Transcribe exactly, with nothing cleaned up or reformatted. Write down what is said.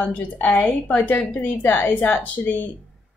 hundred A, but I don't believe that is actually.